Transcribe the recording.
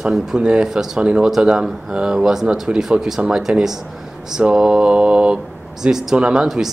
One in Pune, first one in Rotterdam, was not really focused on my tennis. So this tournament we